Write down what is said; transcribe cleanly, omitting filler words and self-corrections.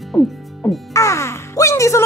Ah, quindi sono